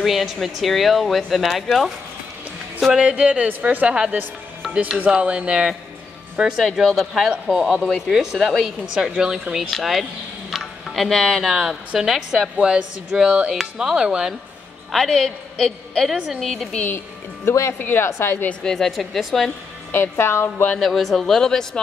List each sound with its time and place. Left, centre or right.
0.0 s a woman's voice: centre
6.6 s a woman's voice: centre
10.5 s a sound: centre
11.9 s a woman's voice: centre
14.9 s a woman's voice: centre
17.5 s a woman's voice: left
18.5 s a woman's voice: centre
19.9 s a woman's voice: left
20.8 s speech: centre